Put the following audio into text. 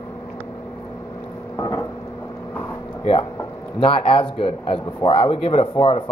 Yeah, not as good as before. I would give it a 4 out of